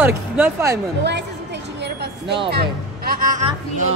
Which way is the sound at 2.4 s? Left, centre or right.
Right.